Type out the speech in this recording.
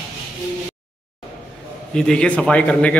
ये देखिए सफाई करने के।